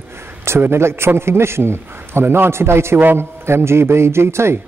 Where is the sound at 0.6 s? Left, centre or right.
Right.